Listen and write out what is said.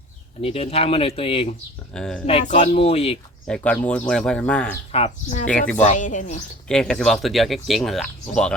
อันนี้เดินทางมาโดยตัวเอง เออ ได้ก้อนหมูอีก แต่ก่อนหมูมื้อนั้นเพิ่นมา ครับ แกก็สิบอก แกก็สิบอกตัวเดียวแกเก่งนั่นล่ะบ่บอก